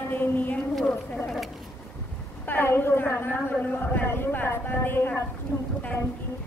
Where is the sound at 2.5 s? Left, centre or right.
Left.